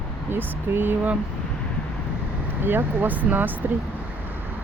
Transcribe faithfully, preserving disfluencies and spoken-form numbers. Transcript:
Із Києва. Як у вас настрій?